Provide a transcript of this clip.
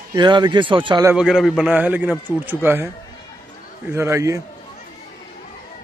यहाँ देखिए शौचालय वगैरह भी बना है, लेकिन अब टूट चुका है। इधर आइए।